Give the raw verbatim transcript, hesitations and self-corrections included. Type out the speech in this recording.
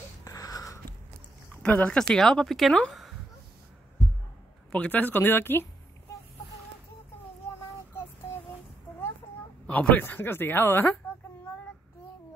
¿Pero estás castigado, papi, qué no? ¿Por qué estás escondido aquí? Porque no quiero que me diga mami que estoy viendo el teléfono. No, porque estás castigado, ¿eh? Porque no lo tiene.